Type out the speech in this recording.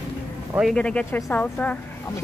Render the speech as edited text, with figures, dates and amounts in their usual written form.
Oh, you're gonna get your salsa?